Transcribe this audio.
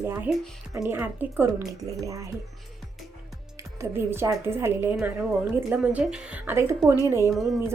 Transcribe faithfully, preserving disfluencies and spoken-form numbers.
आहे आणि आरती करून घेतलेली आहे. तर देवीची आरती झालेली आहे. नारळ ओवाळून घेतलं, म्हणजे आता इथं कोणी नाही आहे म्हणून मी.